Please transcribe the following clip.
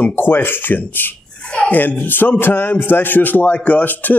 Questions. And sometimes that's just like us too.